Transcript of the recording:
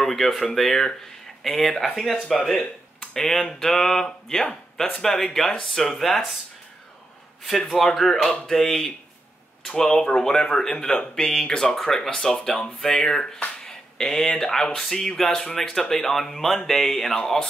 We go from there. And I think that's about it. And yeah, that's about it, guys. So that's FitVlogger update 12 or whatever it ended up being, because I'll correct myself down there. And I will see you guys for the next update on Monday, and I'll also